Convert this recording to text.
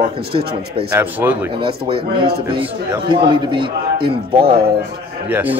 Our constituents, basically. Absolutely. And that's the way it needs to be. Yep. People need to be involved in